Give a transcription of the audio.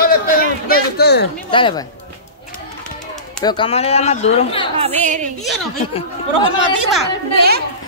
Le pegan un beso ustedes. Dale, pues. Pero cámara le da más duro. A ver. Por ojo más viva. ¿Ve?